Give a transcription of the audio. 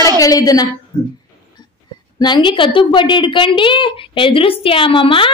ಕೇಳಿದ್ದನ ನಂಗೆ ಕತ್ತುಕ್ ಬಡ್ಡಿ ಹಿಡ್ಕೊಂಡು ಎದುರಿಸ್ತೀಯ ಮಾಮ?